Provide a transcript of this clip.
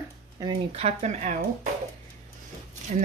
And then you cut them out. And